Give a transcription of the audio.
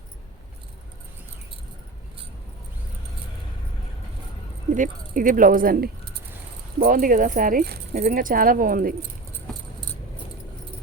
ఇది బ్లౌజ్ అండి. బాగుంది కదా శారీ, నిజంగా చాలా బాగుంది.